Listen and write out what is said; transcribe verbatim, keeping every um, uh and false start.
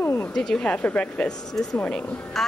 Did you have for breakfast this morning?